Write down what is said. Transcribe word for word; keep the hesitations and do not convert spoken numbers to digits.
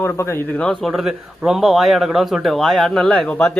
ஒரு பக்கம். இதுக்கு தான் சொல்றது ரொம்ப வாய் அடக்கணும்னு சொல்லிட்டு வாய் ஆடணும்ல. இப்போ பாத்தியா?